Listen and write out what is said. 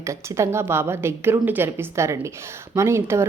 ఖచ్చితంగా బాబా దగ్గరుండి జరిపిస్తారండి. మనం ఇంతవరకు.